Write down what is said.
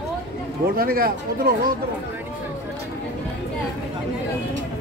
بولدا نہیں گا، ادھر ہو، ادھر۔